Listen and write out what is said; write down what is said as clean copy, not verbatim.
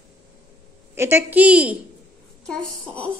এটা কি?